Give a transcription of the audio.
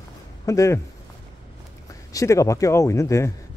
근데 시대가 바뀌어가고 있는데.